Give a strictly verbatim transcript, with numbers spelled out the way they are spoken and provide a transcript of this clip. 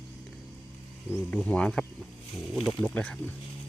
ดูดูหัวครับโอ้โหดกๆเลยครับ